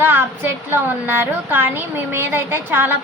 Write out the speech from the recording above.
అప్సెట్లో ఉన్నారు. కానీ మీ మీద అయితే చాలా.